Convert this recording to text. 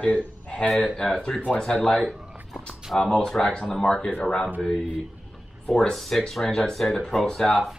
Head, 3 points headlight. Most rackets on the market around the 4 to 6 range, I'd say. The Prostaff